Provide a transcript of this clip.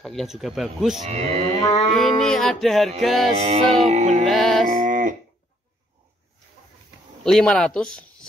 Kakinya juga bagus. Ini ada harga 11.500.